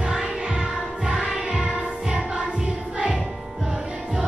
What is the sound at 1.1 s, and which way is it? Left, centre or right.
Music, centre.